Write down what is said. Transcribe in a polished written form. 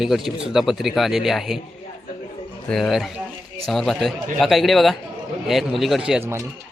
मुलीकडची सुद्धा पत्रिका आलेली आहे. तर समोर पाहतोय काका, इकडे बघा, हे आहेत मुलीकडची यजमानी.